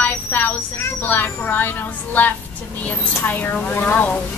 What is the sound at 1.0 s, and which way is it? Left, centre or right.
Speech, left.